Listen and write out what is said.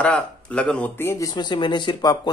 लगन होती है, जिसमें से मैंने सिर्फ आपको